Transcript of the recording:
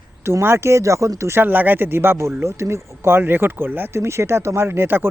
তোমাকে যখন তুষার লাগাইতে দিবা বললো, তুমি কল রেকর্ড করলা, তুমি সেটা তোমার নেতা।